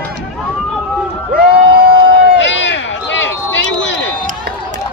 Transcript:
Yeah, stay with it.